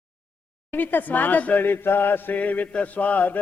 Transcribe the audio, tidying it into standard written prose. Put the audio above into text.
सेवित स्वाद. मासळीचा सेवित स्वाद.